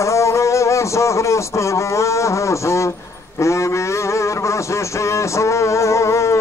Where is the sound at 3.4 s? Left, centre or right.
Left.